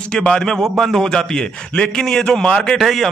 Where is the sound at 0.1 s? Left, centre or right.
Centre.